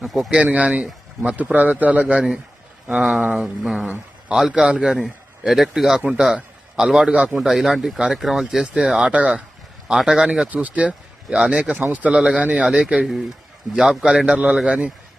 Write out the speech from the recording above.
Cocaine కానీ, మత్తు పదార్థాలకు కానీ, ఆల్కహాల్ కానీ ఎడిక్ట్ కాకుండా, అలవాటు కాకుండా ఇలాంటి కార్యక్రమాలు చేస్తే, ఆటగానిగా చూస్తే అనేక సంస్థలలో కానీ, అనేక జాబ్ క్యాలెండర్లలో కానీ.